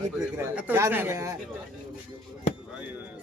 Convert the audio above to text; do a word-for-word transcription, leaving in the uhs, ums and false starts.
யாருங்க?